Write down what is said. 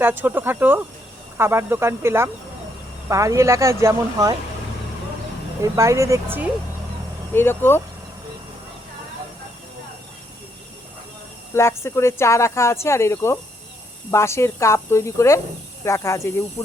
একটা ছোটোখাটো খাবার দোকান পেলাম, পাহাড়ি এলাকায় যেমন হয়। এর বাইরে দেখছি এইরকম ফ্ল্যাক্সে করে চা রাখা আছে, আর এরকম বাঁশের কাপ তৈরি করে রাখা আছে, যে উপর।